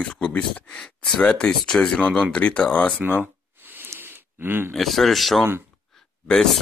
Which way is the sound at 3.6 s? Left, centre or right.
Right.